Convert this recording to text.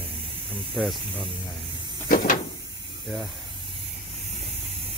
Kempes bannya ini. Ya.